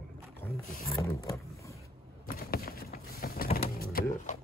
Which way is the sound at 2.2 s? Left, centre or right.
Left.